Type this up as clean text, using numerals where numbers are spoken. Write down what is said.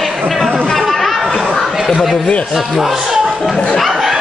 Έπα το καμαρά. Έπα το βία.